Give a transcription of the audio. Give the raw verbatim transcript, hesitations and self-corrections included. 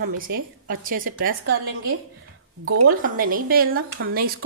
हम इसे अच्छे से प्रेस कर लेंगे। गोल हमने नहीं बेलना, हमने इसको।